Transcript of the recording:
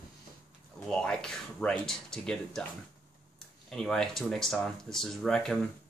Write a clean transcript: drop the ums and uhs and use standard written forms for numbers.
like rate to get it done. Anyway, till next time, this is Rackam